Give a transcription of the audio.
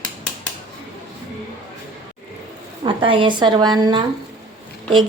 आता हे सर्वांना एक.